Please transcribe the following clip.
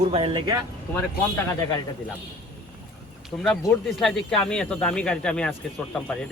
ভাইয়ের লেগে তোমার কম টাকা দিয়ে গাড়িটা দিলাম। তোমরা ভোট দিছিলা দেখে আমি এত দামি গাড়িটা আমি আজকে চড়তাম পারি।